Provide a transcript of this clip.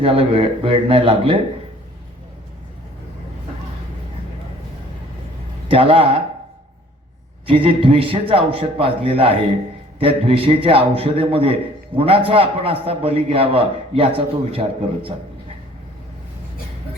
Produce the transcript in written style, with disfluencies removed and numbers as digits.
ज्याला वेळ नाही लागले त्याला जे जे द्वेषेचं औषध पाजलेलं आहे त्या द्वेषेच्या औषधेमध्ये कुणाचा आपण असता बली घ्यावा याचा तो विचार करत चाललेला आहे.